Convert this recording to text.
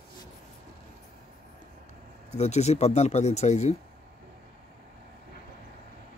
ఇది వచ్చేసి 14-15 సైజు.